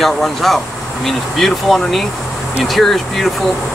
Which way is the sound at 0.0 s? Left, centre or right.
Centre.